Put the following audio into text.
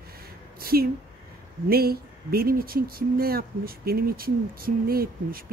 Kim, ne, benim için kim ne yapmış, benim için kim ne etmiş.